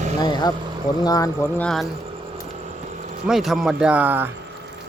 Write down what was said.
นี่ครับผลงาน ไม่ธรรมดา